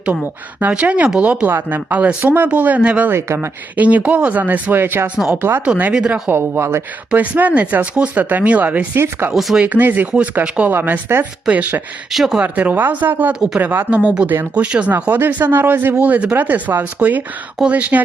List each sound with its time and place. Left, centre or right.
0.6 s speech: centre
3.1 s speech: right
3.8 s speech: centre
5.0 s speech: centre
5.4 s speech: right
5.6 s speech: centre
6.2 s speech: right
6.6 s speech: right
7.1 s speech: centre
9.3 s speech: centre
9.6 s speech: right
12.1 s speech: centre
12.4 s speech: right